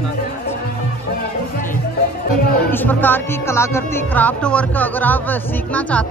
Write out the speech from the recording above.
इस प्रकार की कलाकृति क्राफ्ट वर्क अगर आप सीखना चाहते।